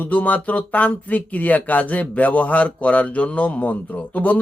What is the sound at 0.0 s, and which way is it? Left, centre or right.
Speech, left.